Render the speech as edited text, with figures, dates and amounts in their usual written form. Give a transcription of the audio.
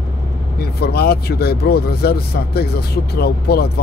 informaciju da je brod rezervisan tek za sutra u pola 12.